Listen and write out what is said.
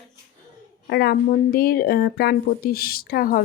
রাম মন্দির প্রাণ প্রতিষ্ঠা হবে।